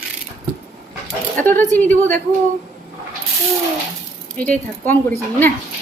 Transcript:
এতটা চিনি দিব দেখো, এটাই থাক, কম করে চিনি না।